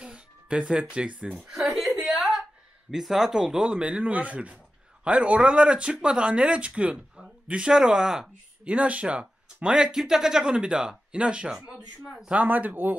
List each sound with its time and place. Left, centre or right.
0.0 s speech: centre
1.4 s a sound: centre
2.9 s speech: centre
12.3 s speech: right